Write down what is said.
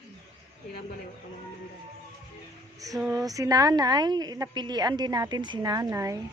Ilang balay wa pa mga manday. So, si nanay, napilian din natin si nanay.